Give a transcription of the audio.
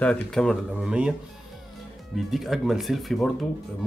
بتاعت الكاميرا الامامية، بيديك أجمل سيلفي برضو.